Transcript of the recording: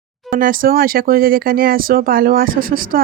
কেমন আছো? আশা করি যে যেখানে আছো ভালো আছো, সুস্থ।